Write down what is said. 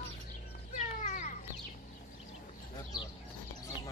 Deborah.